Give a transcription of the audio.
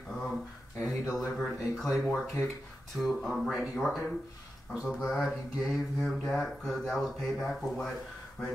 And he delivered a Claymore kick to Randy Orton. I'm so glad he gave him that, because that was payback for what Randy